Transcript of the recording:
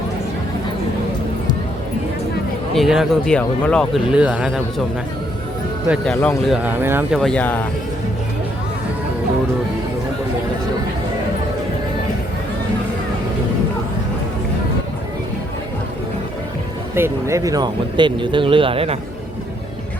นี่คือนักท่องเที่ยวเพิ่นมารอขึ้นเรือนะท่านผู้ชมนะ เพื่อจะล่องเรือแม่น้ำเจ้าพระยา ดู ดู ดูข้างบนเรือท่านผู้ชม เต้นเด้พี่น้อง มันเต้นอยู่เทิงเรือเด้นะ.